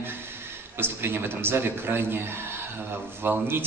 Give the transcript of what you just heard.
Выступление в этом зале крайне волнительно.